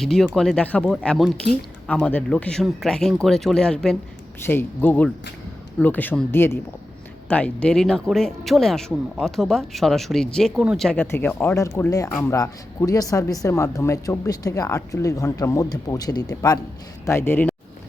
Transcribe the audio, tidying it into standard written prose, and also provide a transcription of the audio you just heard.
Video কলে দেখাবো, এমনকি আমাদের লোকেশন ট্র্যাকিং করে চলে আসবেন, সেই গুগল লোকেশন দিয়ে দিব। তাই দেরি না করে চলে আসুন, অথবা সরাসরি যে কোনো জায়গা থেকে অর্ডার করলে আমরা কুরিয়ার সার্ভিসের মাধ্যমে 24 থেকে 48 ঘন্টার মধ্যে পৌঁছে দিতে পারি। তাই দেরি।